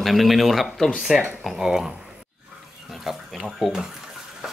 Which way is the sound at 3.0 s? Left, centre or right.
Centre.